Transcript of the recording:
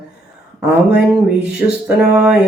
അവൻ വിശ്വസ്തനായ.